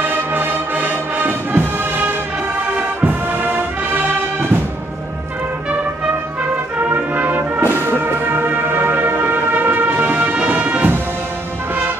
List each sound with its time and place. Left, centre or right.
0.0 s music: right
3.0 s music: right
6.4 s music: right